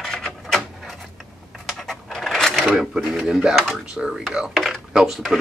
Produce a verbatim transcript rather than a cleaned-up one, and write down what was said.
So I'm putting it in backwards. There we go. Helps to put